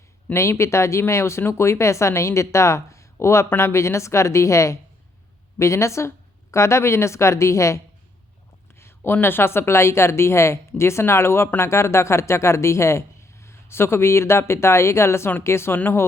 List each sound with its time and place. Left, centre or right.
0.3 s a woman's voice: left
5.5 s a woman's voice: left
9.2 s a woman's voice: left